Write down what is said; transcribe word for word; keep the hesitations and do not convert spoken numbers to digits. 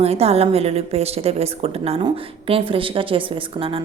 అయితే అల్లం వెల్లుల్లి పేస్ట్ అయితే వేసుకుంటున్నాను. నేను ఫ్రెష్గా చేసి వేసుకున్నాను.